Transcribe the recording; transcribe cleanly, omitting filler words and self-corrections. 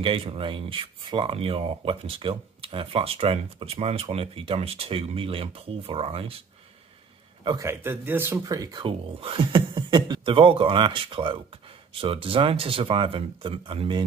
Engagement range, flat on your weapon skill, flat strength, but it's -1 AP, damage 2, melee and pulverise. Okay, there's some pretty cool. They've all got an ash cloak, so designed to survive and